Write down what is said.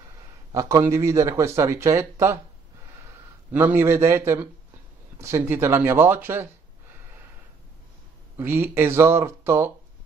A condividere questa ricetta. Non mi vedete, sentite la mia voce. Vi esorto.